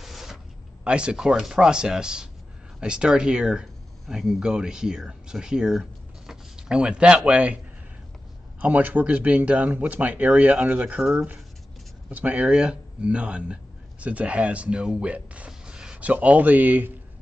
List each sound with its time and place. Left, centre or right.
0.0 s a sound: centre
0.8 s speech: centre
12.1 s speech: centre